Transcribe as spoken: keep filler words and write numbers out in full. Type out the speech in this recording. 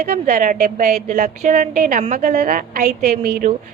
ధర డెబ్బై ఐదు లక్షలంటే నమ్మగలరా? అయితే మీరు.